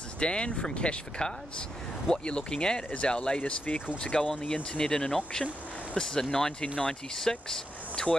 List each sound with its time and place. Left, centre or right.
0.2 s speech: left